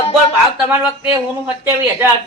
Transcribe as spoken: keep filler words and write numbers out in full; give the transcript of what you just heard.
લગભગ ભાવ તમારા વખતે હોનું સત્યાવીસ હજાર.